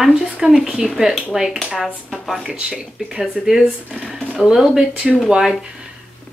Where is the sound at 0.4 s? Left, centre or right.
Centre.